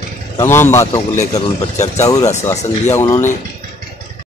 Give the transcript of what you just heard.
तमाम बातों को लेकर उन पर चर्चा हुई, आश्वासन दिया उन्होंने।